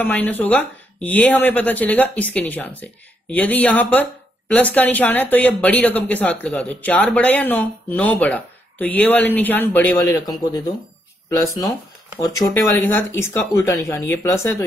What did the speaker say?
Minus होगा, ये हमें पता चलेगा इसके निशान से। यदि यहां पर प्लस का निशान है तो ये बड़ी रकम के साथ लगा दो, 4 बड़ा या 9, 9 बड़ा, तो ये वाले निशान बड़े वाले रकम को दे दो +9, और छोटे वाले के साथ इसका उल्टा निशान, ये प्लस है तो।